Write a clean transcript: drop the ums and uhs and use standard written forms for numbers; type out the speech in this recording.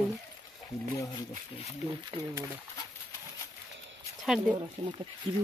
ଛାଡ଼ିଦିଅ।